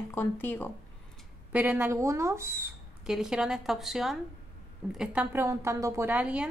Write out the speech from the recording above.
Contigo. Pero en algunos que eligieron esta opción están preguntando por alguien.